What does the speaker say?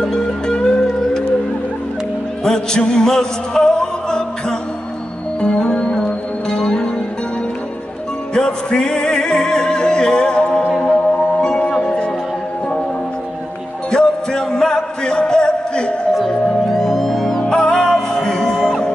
But you must overcome your fear, your fear, my fear, their fear, our fear.